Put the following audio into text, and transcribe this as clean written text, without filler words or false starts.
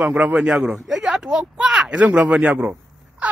Nkora mfa ni agorɔ. Yɛyɛ ato hɔ kwa. Yɛsɛ nkora mfa ni agorɔ.